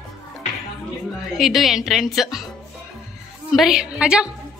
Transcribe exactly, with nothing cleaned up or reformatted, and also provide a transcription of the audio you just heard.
ಇದು ಎಂಟ್ರೆನ್ಸ್. ಬರ್ರಿ ಅಜ.